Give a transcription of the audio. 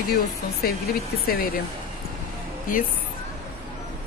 Biliyorsun sevgili bitki severim. Biz.